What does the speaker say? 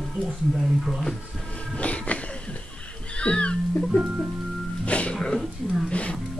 Awesome daily prizes.